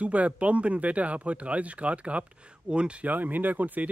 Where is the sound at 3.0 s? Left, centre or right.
Right.